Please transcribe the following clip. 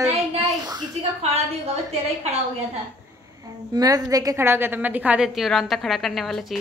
नहीं नहीं, किसी का खड़ा नहीं होगा, बस तेरा ही खड़ा हो गया था। मेरा तो देख के खड़ा हो गया था। मैं दिखा देती हूँ रोंगटा खड़ा करने वाला चीज।